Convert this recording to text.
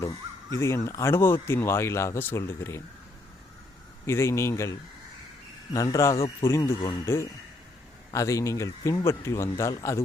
இது என் அனுபவத்தின் வாயிலாக சொல்லுகிறேன். இதை நீங்கள் நன்றாக புரிந்து கொண்டு அதை நீங்கள் பின்பற்றி வந்தால் அது